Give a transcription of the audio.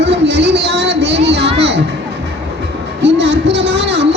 எளிமையான தேவியாக இந்த அற்புதமான.